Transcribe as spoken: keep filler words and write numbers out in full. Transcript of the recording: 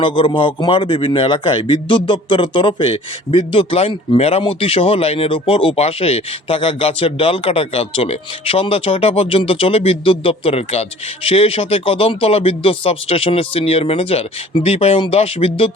নগর মহকুমার বিভিন্ন এলাকায় বিদ্যুৎ দপ্তরের তরফে বিদ্যুৎ লাইন মেরামতি সহ লাইনের উপর ও পাশে থাকা গাছের ডাল কাটার কাজ চলে। সন্ধ্যা ছয়টা পর্যন্ত চলে বিদ্যুৎ দপ্তরের কাজ। সেই সাথে কদমতলা বিদ্যুৎ সাবস্টেশনের সিনিয়র ম্যানেজার দীপায়ন দাস বিদ্যুৎ।